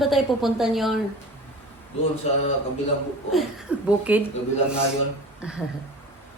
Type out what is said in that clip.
Ba tayo pupunta niyon? Doon sa kabilang Bukid? Kabilang nayon.